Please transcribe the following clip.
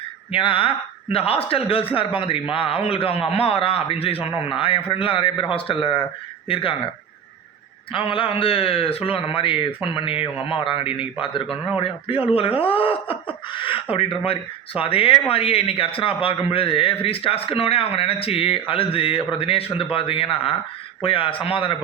ஏன்னா இந்த ஹாஸ்டல் கேர்ள்ஸ்லாம் இருப்பாங்க தெரியுமா, அவங்களுக்கு அவங்க அம்மா வரான் அப்படின்னு சொல்லி சொன்னோம்னா, என் ஃப்ரெண்ட்லாம் நிறைய பேர் ஹாஸ்டலில் இருக்காங்க. அவங்களாம் வந்து சொல்லுவாங்க, அந்த மாதிரி ஃபோன் பண்ணி உங்கள் அம்மா வராங்கடி இன்றைக்கி பார்த்துருக்கணும்னா, அப்படியே அப்படியே அழுவாங்க அப்படின்ற மாதிரி. ஸோ அதே மாதிரியே இன்றைக்கி அர்ச்சனா பார்க்கும்பொழுது ஃப்ரீ டாஸ்க்குன்னொடனே அவங்க நினச்சி அழுது, அப்புறம் தினேஷ் வந்து பார்த்தீங்கன்னா போய் சமாதான.